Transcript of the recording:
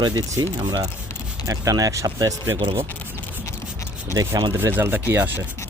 করে দিচ্ছি। আমরা একটানা এক সপ্তাহ স্প্রে করব, দেখি আমাদের রেজাল্টটা কি আসে।